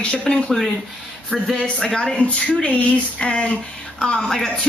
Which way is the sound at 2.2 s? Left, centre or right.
Left.